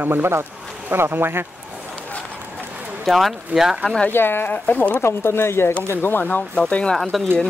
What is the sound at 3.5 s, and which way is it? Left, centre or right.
Speech, right.